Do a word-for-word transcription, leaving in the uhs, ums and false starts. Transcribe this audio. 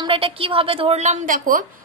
আমরা এটা কিভাবে ধরলাম দেখো।